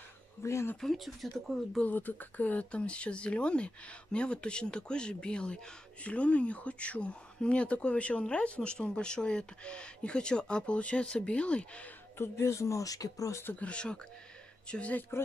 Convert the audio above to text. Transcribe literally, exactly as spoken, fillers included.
Блин, а помните, у меня такой вот был, вот как там сейчас зеленый, у меня вот точно такой же белый. Зеленый не хочу. Мне такой вообще он нравится, но что он большой, это не хочу. А получается белый, тут без ножки, просто горшок. Что взять просто?